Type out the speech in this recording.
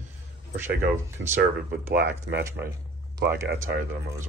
Or should I go conservative with black to match my black attire that I'm always